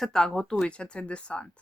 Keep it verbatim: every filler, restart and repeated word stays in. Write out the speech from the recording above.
Це так, готується цей десант.